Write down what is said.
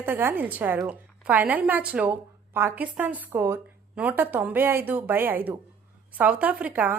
నిలిచారు. ఫైనల్ మ్యాచ్లో Pakistan score 195/5, south Africa.